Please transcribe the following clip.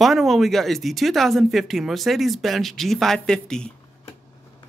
Final one we got is the 2015 Mercedes-Benz G550.